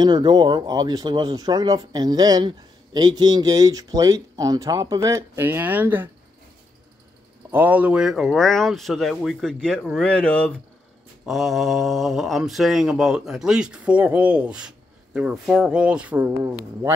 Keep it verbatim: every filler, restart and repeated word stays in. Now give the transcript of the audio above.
Inner door obviously wasn't strong enough, and then eighteen gauge plate on top of it and all the way around so that we could get rid of, uh, I'm saying about at least four holes. There were four holes for